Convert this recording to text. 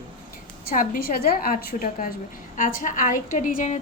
26,800 টাকা আসবে। আচ্ছা, আরেকটা ডিজাইনে।